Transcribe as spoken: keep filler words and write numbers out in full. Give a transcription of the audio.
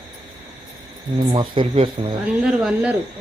మస్తు హెల్ప్ చేస్తున్నా కదా. అందరు అన్నారు.